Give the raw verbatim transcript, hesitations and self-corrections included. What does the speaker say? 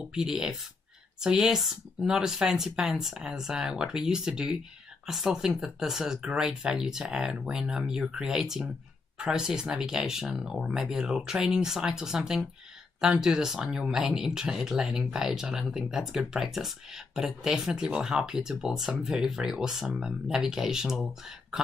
P D F. So yes, not as fancy pants as uh, what we used to do. I still think that this is great value to add when um, you're creating process navigation or maybe a little training site or something. Don't do this on your main intranet landing page. I don't think that's good practice, but it definitely will help you to build some very, very awesome um, navigational